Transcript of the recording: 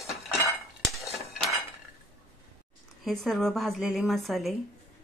हे सर्व भाजलेले मसाले.